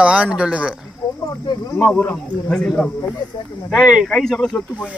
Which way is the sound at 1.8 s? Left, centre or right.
Left.